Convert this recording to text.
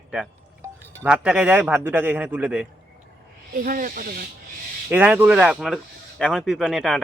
একটা ভাতটাকে দেয়, ভাত দুটাকে এখানে তুলে দে। এখানে কত ভাত? এখানে তুলে রাখ, নাহলে এখন পিঁপড়া নিয়ে টানা।